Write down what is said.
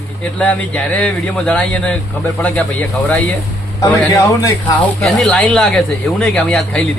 એટલે અમે જ્યારે વિડીયોમાં જણાવીએ ને ખબર પડે કે આ ભાઈએ ખવડાવીએ તો અમે કહેવું નહીં, ખાવું. એની લાઈન લાગે છે. એવું નહીં કે અમે આજ ખાઈ લીધી.